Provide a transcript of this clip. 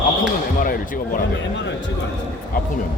아프면 MRI를 찍어보라. MRI 찍어야지. 아프면.